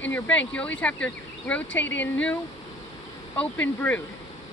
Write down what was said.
In your bank, you always have to rotate in new open brood.